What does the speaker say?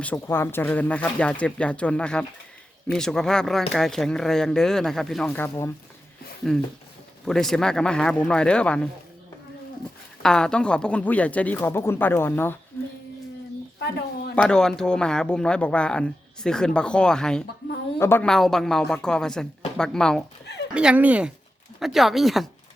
สุขความเจริญนะครับ อย่าเจ็บอย่าจนนะครับ มีสุขภาพร่างกายแข็งแรงเด้อนะครับ พี่น้องครับผม ผู้ใดเสียมากก็มาหาผมหน่อยเด้อบ้านนี้ ต้องขอบพระคุณผู้ใหญ่ใจดีขอบพระคุณป้าดอนเนาะ แม่นป้าดอน ป้าดอนโทรมาหาบูมน้อยบอกว่าอันซื้อขึ้นบักข้อให้ บักเมา เออบักเมาบักเมาบักคอว่าซั่นบักเมาไม่หยังนี่มาจอบไม่หยัง